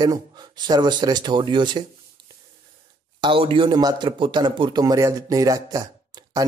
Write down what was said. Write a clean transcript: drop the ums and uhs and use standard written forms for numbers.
એનો સર્વશ્રેષ્ઠ ઓડિયો છે. આ ઓડિયોને માત્ર પોતાના પૂરતો મર્યાદિત નહીં રાખતા.